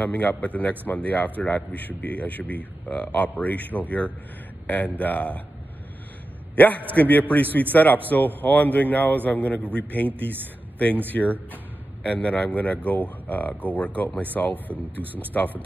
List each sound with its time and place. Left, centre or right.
0.0 s a man's voice: left
6.5 s a man's voice: left